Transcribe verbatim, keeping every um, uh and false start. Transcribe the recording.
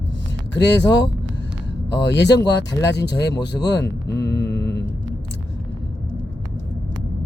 그래서 어, 예전과 달라진 저의 모습은 음,